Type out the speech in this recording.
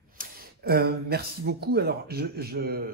Merci beaucoup. Alors, je